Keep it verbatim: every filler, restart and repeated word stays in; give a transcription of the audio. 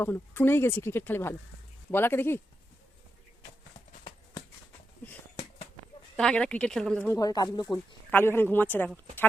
কখনো, শুনেই গেছি ক্রিকেট খেলে ভালো। বলাকে দেখি তার এরা ক্রিকেট খেলতাম যখন ঘরের কাজগুলো করি। কালু এখানে ঘুমাচ্ছে দেখো।